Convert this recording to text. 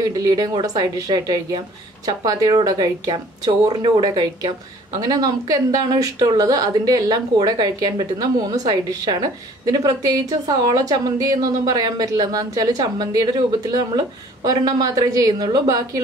ഇഡ്ഡലിയുടെയും കൂടെ സൈഡ് ഡിഷായിട്ട് കഴിക്കാം, ചപ്പാത്തിയുടെ കൂടെ കഴിക്കാം, ചോറിന്റെ കൂടെ കഴിക്കാം. അങ്ങനെ നമുക്ക് എന്താണോ ഇഷ്ടമുള്ളത് അതിന്റെ എല്ലാം കൂടെ കഴിക്കാൻ പറ്റുന്ന 3 സൈഡ് ഡിഷാണ്. ഇതിന് പ്രത്യേകിച്ച് സവാള ചമ്മന്തി എന്നൊന്നും പറയാൻ പറ്റില്ല. എന്താണെന്ന് വെച്ചാൽ ചമ്മന്തിയുടെ രൂപത്തിൽ നമ്മൾ ഒരെണ്ണം മാത്രമേ ചെയ്യുന്നുള്ളൂ. ബാക്കിയുള്ള